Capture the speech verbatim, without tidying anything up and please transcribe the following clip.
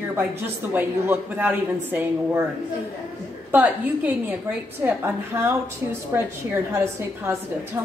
By just the way you look without even saying a word. But you gave me a great tip on how to spread cheer and how to stay positive. Tell